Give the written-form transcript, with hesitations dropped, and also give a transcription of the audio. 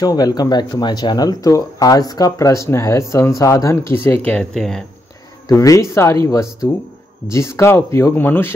Welcome back to my channel. तो आज का प्रश्न है, संसाधन किसे कहते हैं? तो वे सारी वस्तु जिसका उपयोग मनुष्य।